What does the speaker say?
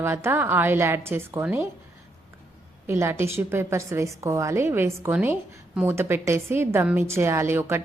తర్వాత oil add చేసుకొని ఇలా టిష్యూ పేపర్స్ వేసుకోవాలి. వేసుకొని మూత పెట్టేసి దమ్ ఇచ్చేయాలి. ఒక